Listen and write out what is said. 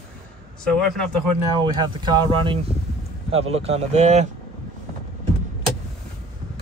So we'll open up the hood now. We have the car running. Have a look under there.